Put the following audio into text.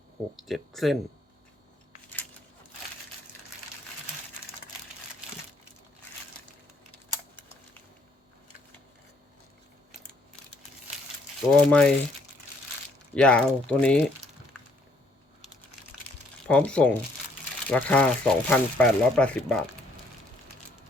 6-7 เส้น ตัวไม้ ยาวตัวนี้ พร้อมส่ง ราคา 2,880 บาท